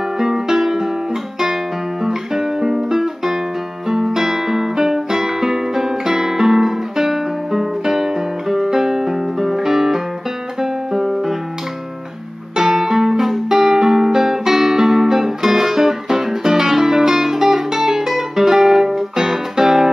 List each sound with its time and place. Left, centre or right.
0.2 s music: centre
2.0 s music: centre
12.5 s music: centre